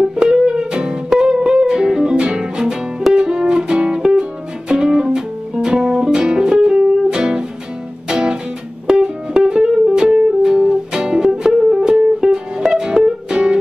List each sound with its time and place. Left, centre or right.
0.1 s music: centre